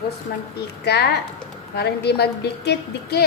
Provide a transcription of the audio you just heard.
Tapos mantika para hindi magdikit-dikit.